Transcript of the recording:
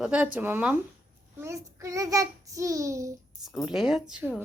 কোথায় যাচ্ছ মামাম? আমি স্কুলে যাচ্ছি। স্কুলে যাচ্ছ?